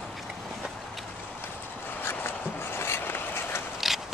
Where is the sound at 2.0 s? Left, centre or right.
Left.